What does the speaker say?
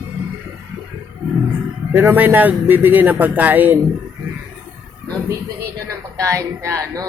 Pero may nagbibigay ng pagkain. Nagbibigay doon ng pagkain sa ano.